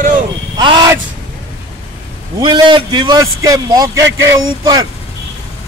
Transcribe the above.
आज विलय दिवस के मौके के ऊपर।